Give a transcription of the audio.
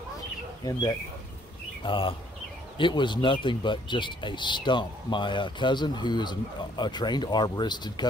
In that it was nothing but just a stump. My cousin, who is a trained arborist, had come